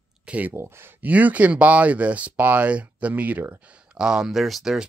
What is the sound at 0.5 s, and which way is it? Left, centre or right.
Speech, right.